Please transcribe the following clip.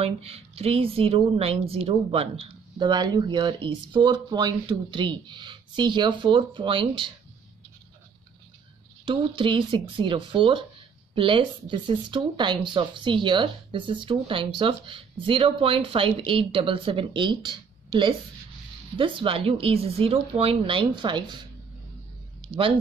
0.30901. The value here is 4.23. See here, 4.23604 plus this is 2 times of, see here, this is 2 times of 0.58778 plus this value is 0.951.